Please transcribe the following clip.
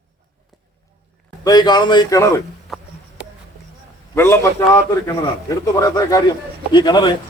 ഈ കാണുന്ന ഈ കിണർ വെള്ളം പറ്റാത്തൊരു കിണറാണ്. എടുത്തു പറയാത്ത കാര്യം, ഈ കിണറ്.